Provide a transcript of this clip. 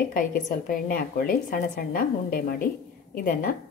ಕೈಗೆ ಸ್ವಲ್ಪ ಎಣ್ಣೆ ಹಾಕ್ಕೊಳ್ಳಿ, ಸಣ್ಣ ಸಣ್ಣ ಉಂಡೆ ಮಾಡಿ ಇದನ್ನು.